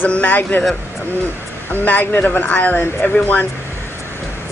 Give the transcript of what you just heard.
A magnet of an island. Everyone.